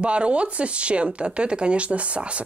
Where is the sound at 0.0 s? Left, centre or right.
Right.